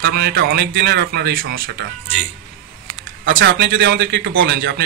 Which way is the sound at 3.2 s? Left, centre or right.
Right.